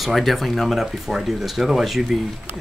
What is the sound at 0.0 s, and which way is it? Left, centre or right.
Speech, centre.